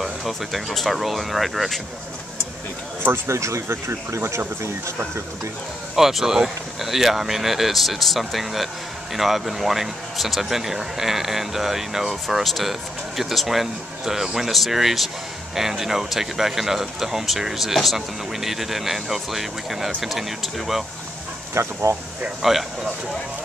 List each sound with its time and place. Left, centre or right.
0.0 s speech: centre
3.3 s speech: right
3.7 s speech: right
5.9 s speech: centre
21.6 s speech: right
22.4 s speech: centre